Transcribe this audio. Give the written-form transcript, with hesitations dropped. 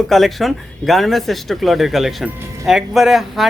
Collection, garments stock লটের collection একবারে।